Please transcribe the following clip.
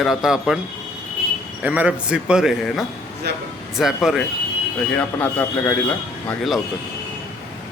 तर आता आपण MRF zipper आहे ना, झॅपर आहे, तर हे आपण आता आपल्या गाडीला मागे लावतो.